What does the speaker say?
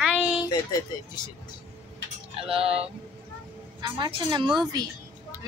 Hi. Hello. I'm watching a movie.